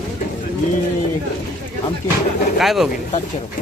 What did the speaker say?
ही आमची. काय भाव गेली? 700 रुपये.